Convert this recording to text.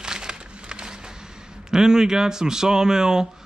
And we got some sawmill.